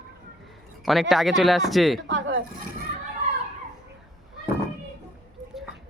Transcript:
অনেকটা আগে চলে আসছে।